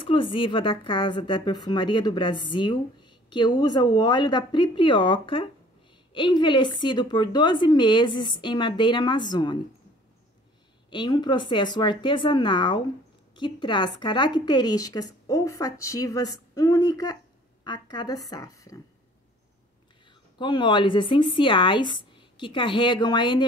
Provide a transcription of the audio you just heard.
Exclusiva da Casa da Perfumaria do Brasil, que usa o óleo da priprioca, envelhecido por 12 meses em madeira amazônica, em um processo artesanal que traz características olfativas únicas a cada safra. Com óleos essenciais que carregam a